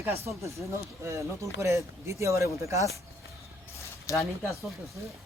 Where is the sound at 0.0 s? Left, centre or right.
Right.